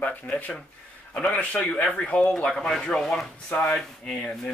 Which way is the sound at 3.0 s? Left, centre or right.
Centre.